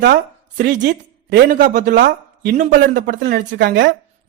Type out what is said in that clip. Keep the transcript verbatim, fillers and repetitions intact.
ஸ்ரீஜித், ரேணுகா பதுலா இன்னும் பலர் இந்த படத்தில் நடிச்சிருக்காங்க.